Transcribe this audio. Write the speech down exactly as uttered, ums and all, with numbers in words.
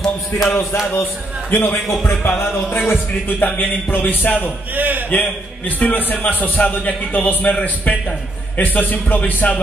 Holmes tira los dados. Yo no vengo preparado, traigo escrito y también improvisado. Yeah. Mi estilo es el más osado y aquí todos me respetan. Esto es improvisado.